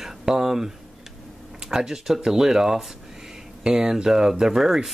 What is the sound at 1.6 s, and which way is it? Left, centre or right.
Speech, centre.